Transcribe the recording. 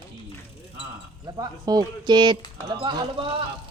6 7